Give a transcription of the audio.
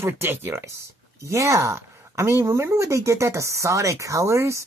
Ridiculous. Yeah. I mean, remember when they did that to Sonic Colors?